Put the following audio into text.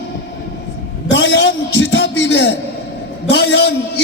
Dayan kitap ile, dayan.